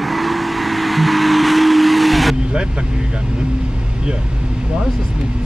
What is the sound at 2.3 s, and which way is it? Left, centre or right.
Vehicle, centre.